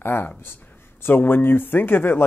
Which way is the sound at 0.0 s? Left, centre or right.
Left.